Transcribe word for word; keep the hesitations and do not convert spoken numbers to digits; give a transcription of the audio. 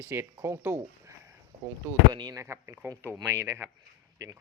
พิเศษโค้งตู้ โค้งตู้ตัวนี้นะครับ เป็นโค้งตู้ใหม่นะครับ เป็น